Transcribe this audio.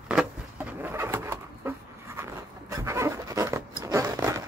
(no speech)